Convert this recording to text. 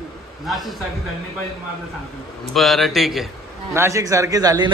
नाशिक सारखी झाली नाही पाहिजे, मला सांगतो. बरं ठीक आहे, नाशिक सारखी झाली.